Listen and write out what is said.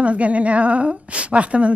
Wextimiz gelene, wextimiz.